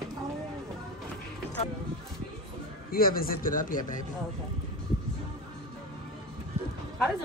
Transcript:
You haven't zipped it up yet, baby. Oh, okay. How does